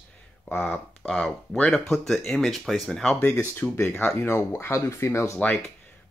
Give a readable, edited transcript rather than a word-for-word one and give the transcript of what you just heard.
Where to put the image placement, how big is too big, how, you know, how do females like